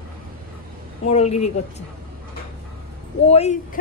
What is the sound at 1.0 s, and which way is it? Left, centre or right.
Speech, left.